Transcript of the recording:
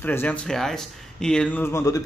R$ 300 e ele nos mandou de